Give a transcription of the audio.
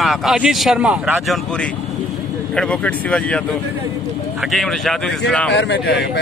Ajit Sharma. Raj Jaunpuri. Advocate Shivaji Yadav. Hakim Rashadul Islam.